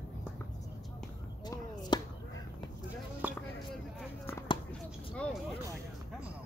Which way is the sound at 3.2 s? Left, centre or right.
Centre.